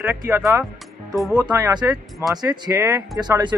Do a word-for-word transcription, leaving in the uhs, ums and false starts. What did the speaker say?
Track किया था तो वो था यहाँ से वहाँ से छः या साढ़े छः।